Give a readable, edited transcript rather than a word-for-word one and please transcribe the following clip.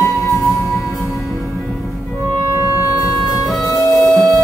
(no speech)